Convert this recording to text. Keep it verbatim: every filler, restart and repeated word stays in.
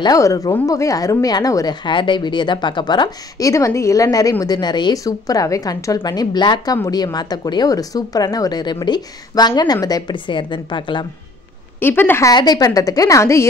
ஒரு ரொம்பவே அருமையான ஒரு hair dye video தான் பார்க்க போகிறோம். இது வந்து இளநரை முதுநரையை சூப்பராகவே கண்ட்ரோல் பண்ணி பிளாக்காக முடிய மாற்றக்கூடிய ஒரு சூப்பரான ஒரு ரெமெடி. வாங்க நம்ம இதை எப்படி செய்யறதுன்னு பார்க்கலாம். இப்போ இந்த ஹேர் டை பண்ணுறதுக்கு நான் வந்து